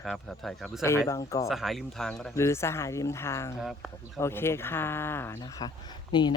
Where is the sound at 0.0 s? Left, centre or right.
Centre.